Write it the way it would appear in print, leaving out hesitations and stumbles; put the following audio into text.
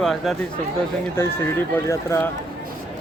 વાંસદાથી સપ્તશૃંગી થઈ શિરડી પદયાત્રા.